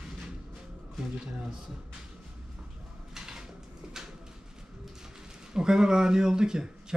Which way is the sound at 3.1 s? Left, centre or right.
Centre.